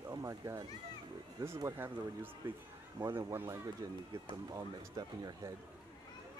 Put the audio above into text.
Oh my God. This is what happens when you speak more than one language and you get them all mixed up in your head.